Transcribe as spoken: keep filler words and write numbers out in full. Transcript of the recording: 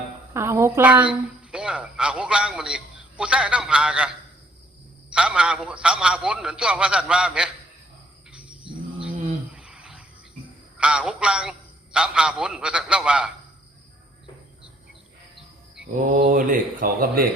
หาหกล่าง เออหาหกล่างมันนี่ผู้ชายน้ำหากะสามหาสามหาบนเหมือนตัวว่าสั่นว่าไหม อืม หาหกล่างสามหาบนว่าสั่นแล้วว่า โอ้เลขเขากับเลข